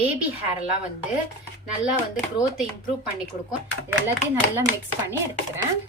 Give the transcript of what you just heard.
Baby ஹேர்லாம் வந்து நல்லா வந்து க்ரோத்தை இம்ப்ரூவ் பண்ணி கொடுக்கும். இது எல்லாத்தையும் நல்லா மிக்ஸ் பண்ணி எடுத்துக்கிறேன்.